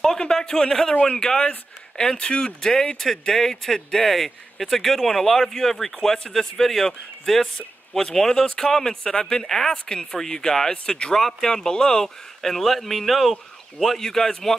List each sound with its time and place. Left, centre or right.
0.0 s a man's voice: centre
2.6 s speech: centre
11.1 s speech: centre
12.4 s speech: centre
13.9 s speech: centre